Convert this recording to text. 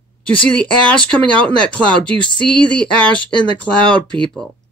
Do you see the ash coming out in that cloud? Do you see the ash in the cloud, people?